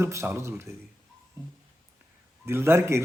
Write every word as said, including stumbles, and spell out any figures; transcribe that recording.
ಸಾಲುದಿಲ್ಲ ರೀ. ದಿಲ್ದಾರಿಕೆ.